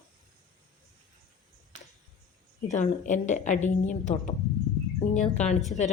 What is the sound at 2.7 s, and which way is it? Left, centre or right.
A woman's voice, left.